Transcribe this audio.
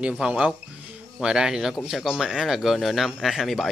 Niêm phong ốc. Ngoài ra thì nó cũng sẽ có mã là GN5 A27.